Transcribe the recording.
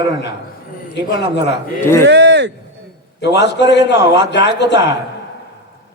না। ঠিক না আপনারা? ঠিক। ওয়াজ করে কেন? ওয়াজ যায় কোথায়?